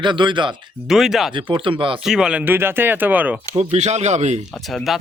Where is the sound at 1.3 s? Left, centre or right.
Right.